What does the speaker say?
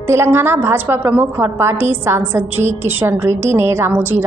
तेलंगाना भाजपा प्रमुख और पार्टी सांसद जी किशन रेड्डी ने रामोजी